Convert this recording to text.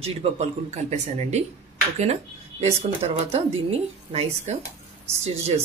జీడిపప్పు పలుకులు కలిపేసానండి. ఓకేనా? వేసుకున్న తర్వాత దీన్ని నైస్గా స్టిర్.